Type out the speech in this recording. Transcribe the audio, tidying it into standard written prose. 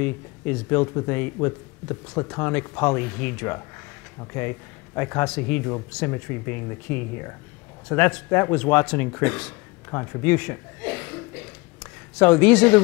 Is built with the Platonic polyhedra, okay? Icosahedral symmetry being the key here. So that was Watson and Crick's contribution. So these are the